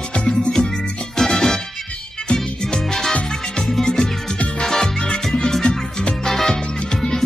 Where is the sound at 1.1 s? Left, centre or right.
Centre.